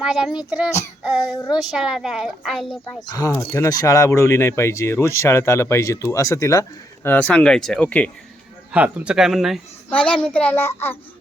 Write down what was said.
माझा मित्र रोज शाळा आले पाहिजे. हां, त्यानं शाळा बुडवली नाही पाहिजे, रोज शाळेत आलं पाहिजे तू, असं तिला सांगायचं आहे. ओके, हां, तुमचं काय म्हणणं आहे? माझ्या मित्राला.